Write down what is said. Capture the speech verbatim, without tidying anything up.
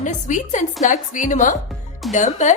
Sweets and snacks வேணுமா? நம்ம.